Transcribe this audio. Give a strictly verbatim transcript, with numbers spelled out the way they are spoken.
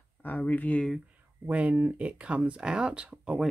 uh, review when it comes out, or when